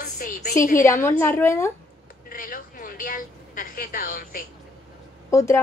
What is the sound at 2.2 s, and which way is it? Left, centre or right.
A woman's voice, left.